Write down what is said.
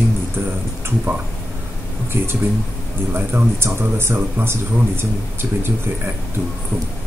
你的 toolbar。OK，这边你来到你找到了 Sellers Plus 之后，你就这边就可以 Add to Chrome。